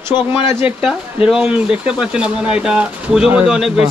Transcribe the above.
চকমার আছে একটা, যেরকম দেখতে পাচ্ছেন আপনারা, এটা পুজোর মধ্যে অনেক বেশি।